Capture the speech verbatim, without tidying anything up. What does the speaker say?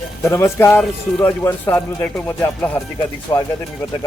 तर नमस्कार, Suraj one star news नेटवर्कमध्ये आपलं हार्दिक हार्दिक स्वागत आहे. मी पत्रकार.